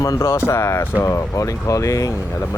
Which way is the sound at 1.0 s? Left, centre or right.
Left.